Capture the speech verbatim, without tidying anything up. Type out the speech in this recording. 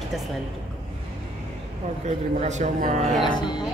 Kita selalu dukung. Oke, terima kasih, Oma. Terima kasih.